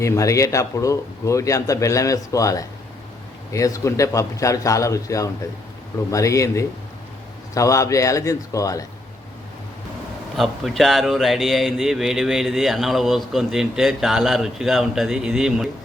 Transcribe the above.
ఈ మరిగేటప్పుడు గోటి అంతా బెల్లం వేసుకోవాలి. వేసుకుంటే పప్పుచారు చాలా రుచిగా ఉంటుంది. ఇప్పుడు మరిగింది, స్టవ్ ఆఫ్ చేయాలి, దించుకోవాలి. పప్పుచారు రెడీ అయింది. వేడి వేడిది అన్నంలో పోసుకొని తింటే చాలా రుచిగా ఉంటుంది. ఇది.